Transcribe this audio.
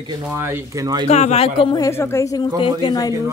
Que no hay Cabal, ¿cómo es eso que dicen ustedes que no hay luz?